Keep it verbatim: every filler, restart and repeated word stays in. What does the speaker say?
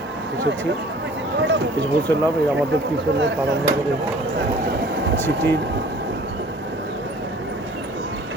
এসেছি, এসে পৌঁছলাম। এই আমাদের পিছনে পানামনগরের সিটির।